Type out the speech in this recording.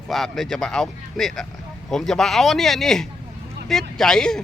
ฝากได้จะมาเอา นี่ ผมจะมาเอาเนี่ยนี่ ติดใจ๋